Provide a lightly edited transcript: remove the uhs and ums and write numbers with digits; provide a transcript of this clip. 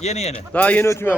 Yeni yeni. Daha yeni ötüm.